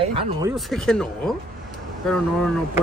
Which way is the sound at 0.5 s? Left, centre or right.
Centre.